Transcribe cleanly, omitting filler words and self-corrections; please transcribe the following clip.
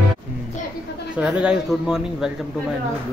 So hello guys, good morning, welcome to my new.